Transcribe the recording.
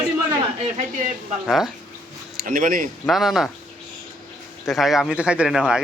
হ্যাঁ? না না না, তো খাই, আমি তো খাইতে পারি না। আগে।